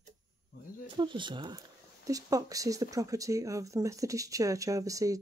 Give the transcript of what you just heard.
What is it? What is that? This box is the property of the Methodist Church Overseas.